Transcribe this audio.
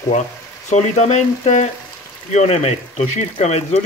Solitamente io ne metto circa mezzo